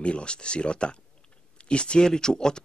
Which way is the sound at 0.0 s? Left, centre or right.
Left.